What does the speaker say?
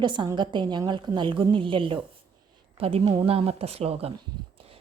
സംഘത്തെ ഞങ്ങൾക്ക് നൽകുന്നില്ലല്ലോ. 13-ാമത്തെ ശ്ലോകം.